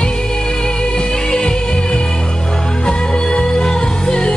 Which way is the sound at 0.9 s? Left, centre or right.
Left.